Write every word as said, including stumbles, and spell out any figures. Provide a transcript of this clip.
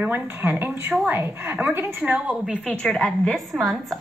Everyone can enjoy. And we're getting to know what will be featured at this month's.